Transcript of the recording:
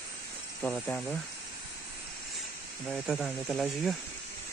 तल त्यहाँबाट। र यता त हामीले त लगाइसक्यो।